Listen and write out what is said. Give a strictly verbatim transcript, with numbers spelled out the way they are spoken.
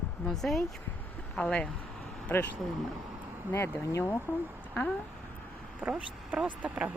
Музей, але прийшли ми не до нього, а просто прогулятися.